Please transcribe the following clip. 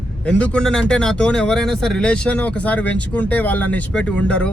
ఎందుకుండనంటే నాతో ఎవరైనా సరే రిలేషన్ ఒకసారి పెంచుకుంటే వాళ్ళు నన్ను ఇష్టపెట్టి ఉండరు.